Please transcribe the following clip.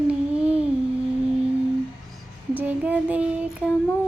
జగదేకమోహిని.